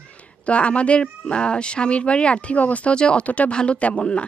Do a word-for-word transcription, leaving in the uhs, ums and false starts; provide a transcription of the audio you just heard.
তো আমাদের স্বামীর বাড়ির আর্থিক অবস্থাও যে অতটা ভালো তেমন না।